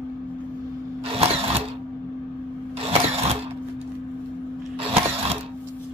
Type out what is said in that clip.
(no speech)